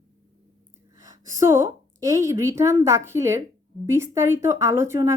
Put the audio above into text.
So এই return দাখিলের বিস্তারিত আলোচনা।